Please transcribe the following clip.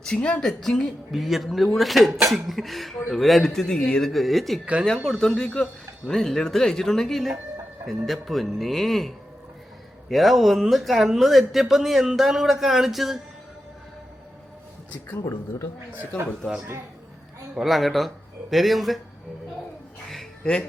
ടച്ചിങ്ങാ touching, ബിയറിന്റെ കൂടെ touching. ഇവരടിച്ച് തീർക്കും. Chicken ഞാൻ കൊടുത്തോണ്ടിരിക്കുക. ഇവൻ എല്ലായിടത്തും കഴിച്ചിട്ടുണ്ടെങ്കിൽ ഇല്ലേ എന്റെ പൊന്നേ. എടാ ഒന്ന് കണ്ണ് തെറ്റിയപ്പോ നീ എന്താണ് ഇവിടെ കാണിച്ചത്? ചിക്കൻ കൊടുത്തു കേട്ടോ, ചിക്കൻ കൊടുത്തു ആർക്ക്. കൊള്ളാം കേട്ടോ. നേരെ. ഏ.